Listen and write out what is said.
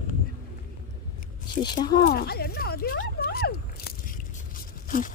Chỉ sao hả?